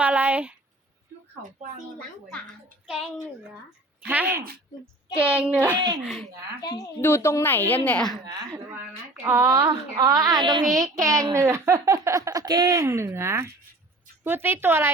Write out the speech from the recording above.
อะไร ลูกเขากวาง ศรีลังกาแกงเหนือ ฮะ แกงเหนือ เก้งเหนือ ดูตรงไหนกันเนี่ย ระวังนะ อ๋อ อ๋อ อ่านตรงนี้แกงเหนือ เก้งเหนือ พูดซิตัวอะไร